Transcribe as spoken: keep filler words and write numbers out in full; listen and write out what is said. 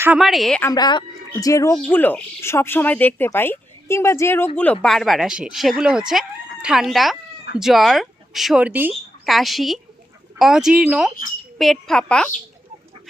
খামারে আমরা যে রোগগুলো সব সময় দেখতে পাই কিংবা যে রোগগুলো বারবার আসে সেগুলো হচ্ছে ঠান্ডা, জ্বর, সর্দি, কাশি, অজীর্ণ, পেট ফাঁপা।